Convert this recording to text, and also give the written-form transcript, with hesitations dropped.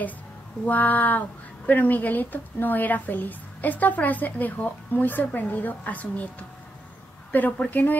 ¡Wow! Pero Miguelito no era feliz. Esta frase dejó muy sorprendido a su nieto. ¿Pero por qué no